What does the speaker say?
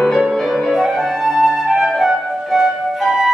(no speech)